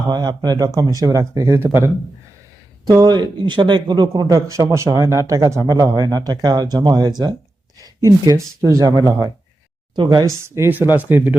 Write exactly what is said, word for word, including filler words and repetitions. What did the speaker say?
হয়, আপনারা ডকুমেন্ট হিসেবে রাখতে রেখে দিতে পারেন। তো ইনশাল্লাহ এগুলো কোনো সমস্যা হয় না, টাকা ঝামেলা হয় না, টাকা জমা হয়ে যায় ইন কেস যদি ঝামেলা হয়। তো গাইস, এই ছিল আজকে ভিডিও।